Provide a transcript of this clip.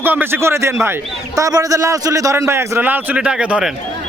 কম বেশি করে দেন ভাই। তারপরে যে লাল চুলি ধরেন ভাই, একজোড়া লাল চুলিটা আগে ধরেন।